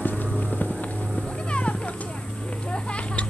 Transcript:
Look at that uphill canter.